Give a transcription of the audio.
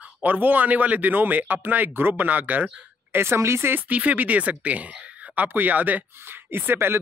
और वो आने वाले दिनों में अपना एक ग्रुप बनाकर असेंबली से इस्तीफे भी दे सकते हैं। आपको याद है इससे पहले।